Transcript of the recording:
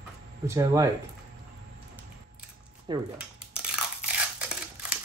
which I like. There we go.